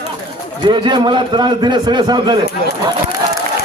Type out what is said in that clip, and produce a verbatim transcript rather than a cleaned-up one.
जे जे मला त्रास दिले सगळे साफ झाले.